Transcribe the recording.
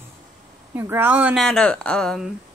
You're growling at a